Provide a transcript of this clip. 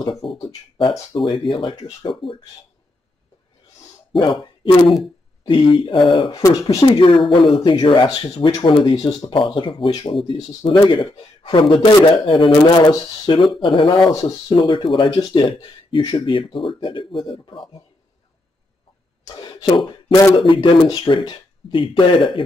Voltage. That's the way the electroscope works. Now, in the first procedure, one of the things you're asked is which one of these is the positive, which one of these is the negative. From the data and an analysis similar to what I just did, you should be able to work that out without a problem. So now let me demonstrate the data.